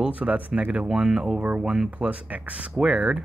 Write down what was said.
So that's negative 1 over 1 plus x squared.